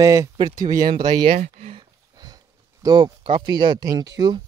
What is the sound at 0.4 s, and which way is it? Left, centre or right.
Speech, right.